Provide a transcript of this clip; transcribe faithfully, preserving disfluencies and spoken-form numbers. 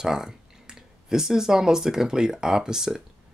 time. This is almost the complete opposite.